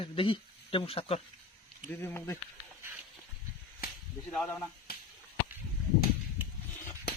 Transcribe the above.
দেখি টেবু সাত কর। দে দে, মুখ দে। বেশি দেওয়া যাবে না।